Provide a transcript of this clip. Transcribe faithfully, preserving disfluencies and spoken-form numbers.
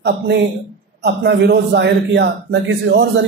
अपनी अपना विरोध जाहिर किया, न किसी और ज़रिए।